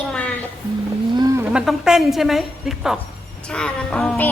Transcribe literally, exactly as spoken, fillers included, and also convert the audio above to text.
มา อืมมันต้องเต้นใช่ไหม TikTok ใช่ มันต้องเต้น.